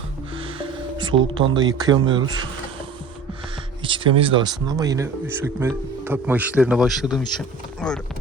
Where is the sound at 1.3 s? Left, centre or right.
Centre.